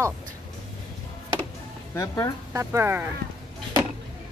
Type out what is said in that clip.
Salt. Pepper. Pepper.